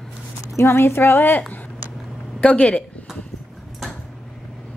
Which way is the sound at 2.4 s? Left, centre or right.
Centre.